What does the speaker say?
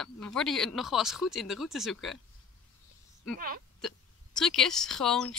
We worden hier nog wel eens goed in de route zoeken. De truc is gewoon